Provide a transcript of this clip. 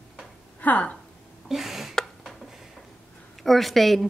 Huh. Or if they